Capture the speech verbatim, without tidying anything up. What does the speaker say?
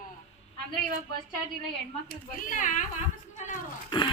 ಅಂದ್ರೆ ಇವಾಗ bus charge ಇಲ್ಲ ಹೆಣ್ಮಕ್ಳಿಗೆ ಬಸ್. ಇಲ್ಲ, ವಾಪಸ್.